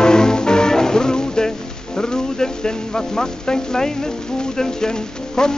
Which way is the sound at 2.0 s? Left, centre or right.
Left.